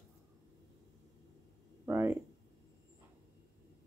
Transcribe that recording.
Right.